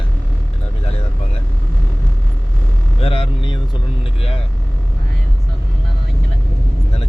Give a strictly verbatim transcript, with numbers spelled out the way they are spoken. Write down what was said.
எல்லாருமே ஜாலியாக தான் இருப்பாங்க. வேறு யாரும் நீ எதுவும் சொல்லணும்னு நினைக்கிறியா? நான் எதுவும் சொல்லணும்லாம் நினைக்கல. நினைச்ச.